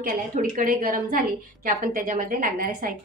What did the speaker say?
केलाय. थोडी कढई गरम झाली की आपण त्याच्यामध्ये लागणारे साहित्य.